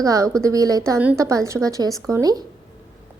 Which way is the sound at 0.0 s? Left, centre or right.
Centre.